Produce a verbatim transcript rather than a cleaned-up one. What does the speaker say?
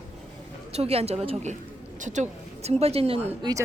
저기 앉아봐, 저기. 저쪽 등받이 있는 의자.